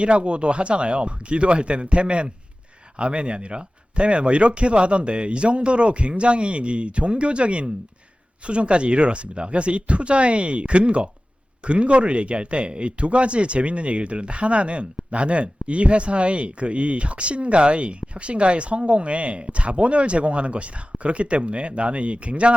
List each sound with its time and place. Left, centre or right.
0.0 s speech: right